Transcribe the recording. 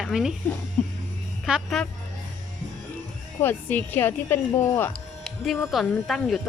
ไหมนี่ ครับครับ ขวดสีเขียวที่เป็นโบอ่ะ ที่เมื่อก่อนมันตั้งอยู่